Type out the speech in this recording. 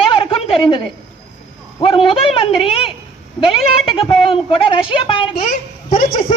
அனைவருக்கும் தெரிந்தது. ஒரு முதல் மந்திரி வெளிநாட்டுக்கு போகும் கூட ரஷ்ய பயணம். திருச்சி.